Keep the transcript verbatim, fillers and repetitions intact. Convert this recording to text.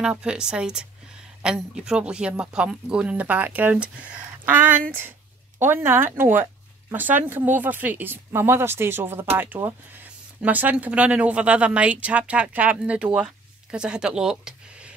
Up outside, and you probably hear my pump going in the background. And on that note, my son come over for his, my mother stays over the back door. My son come running over the other night, chap, chap, chap in the door, because I had it locked.